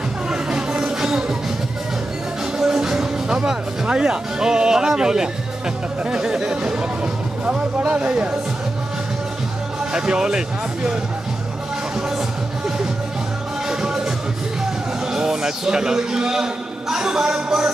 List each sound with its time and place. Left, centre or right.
0.3 s music: centre
2.6 s a man's voice: centre
7.9 s speech: right
9.9 s a man's voice: centre
13.7 s music: centre
15.1 s a man's voice: centre